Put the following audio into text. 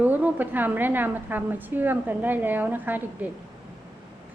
รู้รูปธรรมและนามธรรมมาเชื่อมกันได้แล้วนะคะเด็กๆ